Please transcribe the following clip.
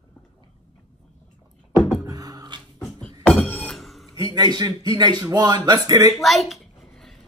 Heat Nation, Heat Nation 1. Let's get it. Like.